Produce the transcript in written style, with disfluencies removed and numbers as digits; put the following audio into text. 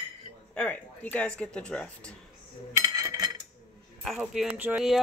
All right, you guys get the drift. I hope you enjoy.